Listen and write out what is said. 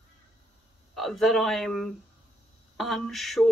that I'm unsure.